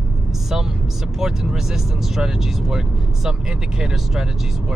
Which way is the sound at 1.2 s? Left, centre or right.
Centre.